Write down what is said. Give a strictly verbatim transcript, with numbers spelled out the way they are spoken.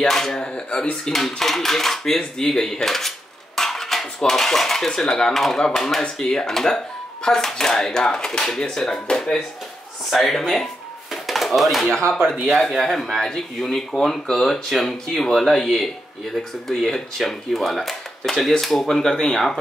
दिया गया है और इसके नीचे भी एक स्पेस दी गई है, उसको आपको अच्छे से लगाना होगा वरना इसके ये अंदर फंस जाएगा। तो चलिए इसे रख देते हैं साइड में। और यहाँ पर दिया गया है मैजिक यूनिकॉर्न का चमकी वाला, ये ये देख सकते हो, ये है चमकी वाला। तो चलिए इसको ओपन करते हैं। यहाँ पर।